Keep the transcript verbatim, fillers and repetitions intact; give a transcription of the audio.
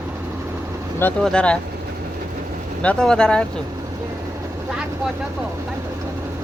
નતો વધારે, નતો વધારે આવ્યો છું. ચાર પાંચ હતો.